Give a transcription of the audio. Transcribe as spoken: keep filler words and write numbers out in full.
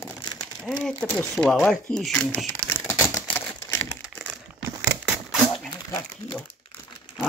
Eita, pessoal, olha aqui, gente. Olha, tá aqui, ó.